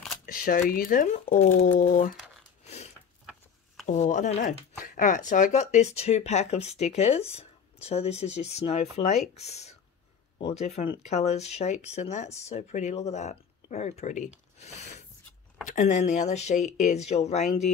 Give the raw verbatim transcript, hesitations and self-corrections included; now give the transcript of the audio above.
show you them, or, or I don't know. All right, so I got this two pack of stickers. So this is your snowflakes, all different colors, shapes, and that's so pretty. Look at that. Very pretty. And then the other sheet is your reindeer.